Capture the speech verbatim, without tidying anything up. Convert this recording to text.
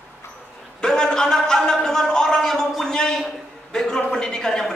Dengan anak-anak, dengan orang yang mempunyai background pendidikan yang